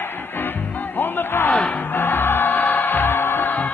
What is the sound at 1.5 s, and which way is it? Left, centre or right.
Music, left.